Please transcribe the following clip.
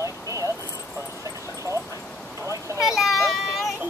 Hello.